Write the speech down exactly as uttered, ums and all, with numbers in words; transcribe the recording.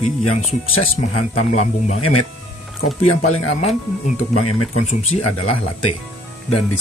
Yang sukses menghantam lambung Bang Emet, kopi yang paling aman untuk Bang Emet konsumsi adalah latte. Dan di